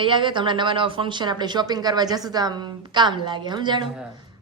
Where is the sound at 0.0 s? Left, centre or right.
Centre.